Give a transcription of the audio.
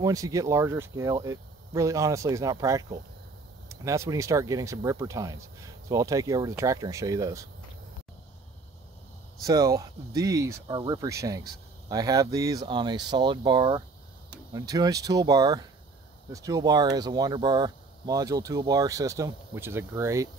Once you get larger scale, it really honestly is not practical. And that's when you start getting some ripper tines. So I'll take you over to the tractor and show you those. So these are ripper shanks. I have these on a solid bar, on a 2-inch toolbar. This toolbar is a Wonderbar module toolbar system, which is a great